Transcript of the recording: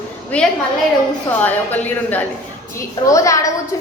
వీళ్ళకి మళ్ళీ ఇక్కడ కూర్చోవాలి, ఒక లీడ్ ఉండాలి. ఈ రోజు ఆడ కూర్చుని.